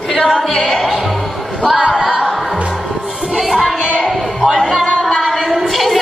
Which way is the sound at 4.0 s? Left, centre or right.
Centre.